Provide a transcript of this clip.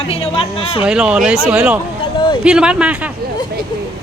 พี่นวัดมา สวยหล่อเลยสวยหล่อ พี่นวัดมาค่ะ